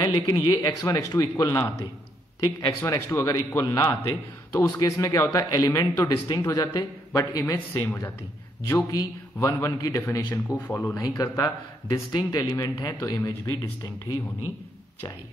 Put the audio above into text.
लेकिन ये x1 x2 equal ना आते, ठीक, x1 x2 अगर इक्वल ना आते तो उस केस में क्या होता है, एलिमेंट तो डिस्टिंक्ट हो जाते but image same हो जाती, जो कि 1 1 की डेफिनेशन को फॉलो नहीं करता। डिस्टिंक्ट एलिमेंट है तो इमेज भी डिस्टिंक्ट ही होनी चाहिए।